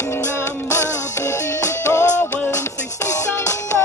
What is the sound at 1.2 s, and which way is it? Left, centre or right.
Music, left.